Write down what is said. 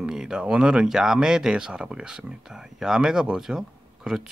오늘은 야매에 대해서 알아보겠습니다. 야매가 뭐죠? 그렇죠.